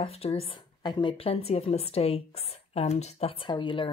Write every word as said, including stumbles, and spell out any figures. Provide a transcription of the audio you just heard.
Crafters, I've made plenty of mistakes, and that's how you learn.